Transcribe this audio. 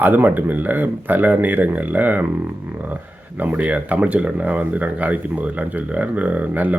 அது மட்டும் இல்லை, பல நேரங்களில் நம்முடைய தமிழ்ச்செல்வனை வந்து நாங்கள் கதைக்கும் போதெல்லாம் சொல்லுவார், நல்ல.